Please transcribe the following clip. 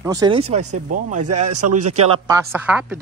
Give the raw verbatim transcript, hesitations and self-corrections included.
Não sei nem se vai ser bom, mas essa luz aqui ela passa rápido.